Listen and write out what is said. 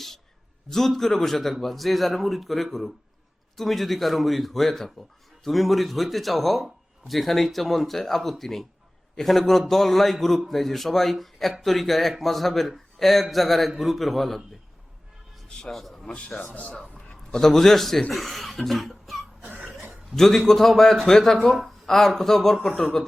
জুত করে বসে থাকবা, যে যারা মুরিদ করে করুক। তুমি যদি কারো মুরিদ হয়ে থাকো, তুমি মুরিদ হইতে চাও হও, যেখানে ইচ্ছা মন চায়, আপত্তি নেই। এখানে কোনো দল নাই, গ্রুপ নেই যে সবাই এক তরিকায় এক মাযহাবের এক জায়গার এক গ্রুপের হওয়া লাগবে। কথা বুঝে আসছে? জি। যদি কোথাও বায়াত হয়ে থাকো আর কোথাও বরকত টরকত।